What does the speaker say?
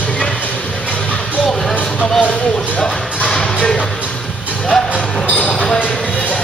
If you fall in, on all fours, yeah? Yeah?